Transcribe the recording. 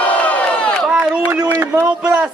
Barulho e mão pra